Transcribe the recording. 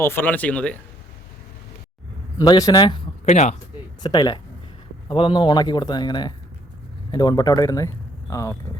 ഓഫറിലാണ് ചെയ്യുന്നത്. എന്താ ജസ്റ്റിനെ, കഴിഞ്ഞാ? സെറ്റായില്ലേ? അപ്പോൾ അതൊന്ന് ഓണാക്കി കൊടുത്താൽ ഇങ്ങനെ അതിന്റെ ഓൺ ബട്ടൺ അവിടെ വരുന്നത്. ആ, ഓക്കെ.